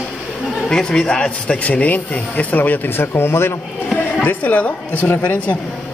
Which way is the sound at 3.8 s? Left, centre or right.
Left.